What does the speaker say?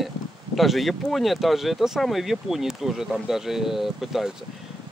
Та же Япония, та же это самое, в Японии тоже там даже пытаются.